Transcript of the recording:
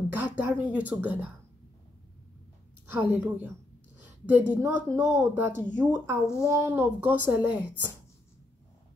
Gathering you together. Hallelujah. They did not know that you are one of God's elect.